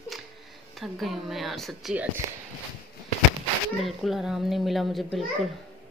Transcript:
थक गई हूँ मैं यार सच्ची, आज बिल्कुल आराम नहीं मिला मुझे बिल्कुल।